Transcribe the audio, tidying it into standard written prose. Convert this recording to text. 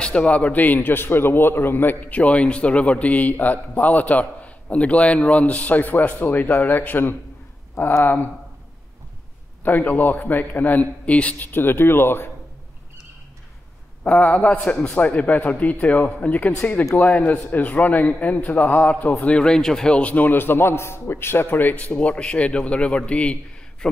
Of Aberdeen, just where the Water of Muick joins the River Dee at Ballater, and the glen runs southwesterly direction down to Loch Muick and then east to the Doolough. And that's it in slightly better detail. And you can see the glen is running into the heart of the range of hills known as the Month, which separates the watershed of the River Dee from